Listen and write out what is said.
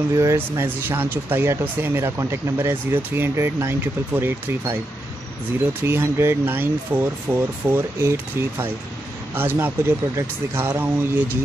Viewers, मैं Zeeshan Chughtai auto से। मेरा कॉन्टैक्ट नंबर है 0300 9444835, 0300 9444835। आज मैं आपको जो प्रोडक्ट्स दिखा रहा हूँ ये जी।